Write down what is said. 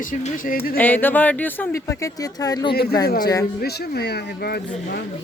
25 evde de var. Evde var diyorsan bir paket yeterli olur Evde de var bence. 25 ama yani var mı var mı?